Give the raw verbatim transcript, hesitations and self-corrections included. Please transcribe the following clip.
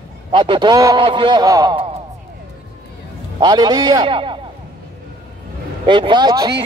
At the door of your heart. Hallelujah. Invite Jesus.